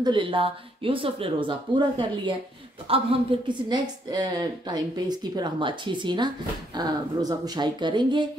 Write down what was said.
अल्हम्दुलिल्लाह यूसुफ ने रोज़ा पूरा कर लिया है। तो अब हम फिर किसी नेक्स्ट टाइम पे इसकी फिर हम अच्छी सी ना रोज़ा कुशाई करेंगे।